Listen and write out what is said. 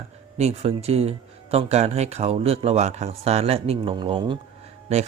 นิ่งเฟิงจื้อต้องการให้เขาเลือกระหว่างถังซานและนิ่งหลงหลง ใน